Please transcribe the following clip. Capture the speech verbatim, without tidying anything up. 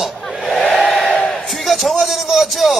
네. 귀가 정화되는 것 같죠?